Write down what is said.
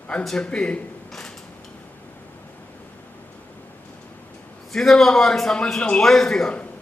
అని చెప్పి శ్రీధర్ బాబు గారికి సంబంధించిన ఓఎస్డి గారు.